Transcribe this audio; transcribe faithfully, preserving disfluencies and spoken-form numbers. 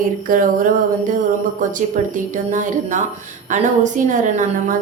இருக்கிற உறவை வந்து ரொம்ப கொச்சைப்படுத்திக்கிட்டும் தான் இருந்தான். ஆனால் உசீனரன் அந்த மாதிரி.